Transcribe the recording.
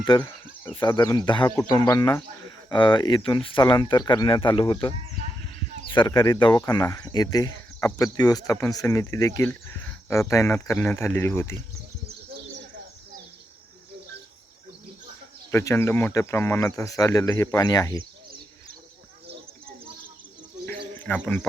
तर साधारण 10 कुटुंबांना येथून स्थलांतर करण्यात आलं होतं. सरकारी दवाखाना येथे आपत्ती व्यवस्थापन समिती देखील तैनात करण्यात आलेली होती. प्रचंड मोठ्या प्रमाणात असं आलेलं हे पाणी आहे. आपण.